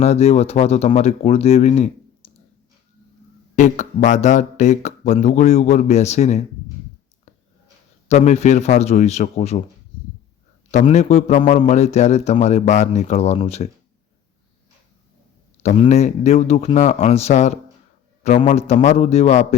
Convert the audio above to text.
દેવ અથવા તો તમારી કુળદેવીની એક બાધા ટેક બંદૂકડી ઉપર બેસીને તમે ફેરફાર જોઈ શકો છો. તમને કોઈ પ્રમાણ મળે ત્યારે તમારે બહાર નીકળવાનું છે. તમને દેવદુઃખના અણસાર પ્રમાણ તમારું દેવ આપે.